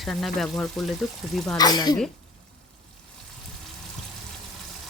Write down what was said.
রান্নায় ব্যবহার করলে তো খুবই ভালো লাগে।